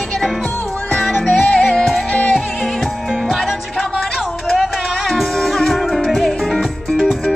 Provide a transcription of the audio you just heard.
Making a fool out of me. Why don't you come on over, Valerie?